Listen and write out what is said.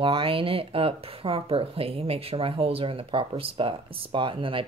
Line it up properly, make sure my holes are in the proper spot, and then I